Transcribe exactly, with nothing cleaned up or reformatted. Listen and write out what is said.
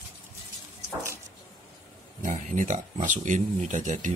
Nah, ini tak masukin, ini udah jadi.